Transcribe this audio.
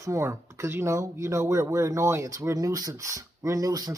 Form because you know, we're annoyance, we're nuisance.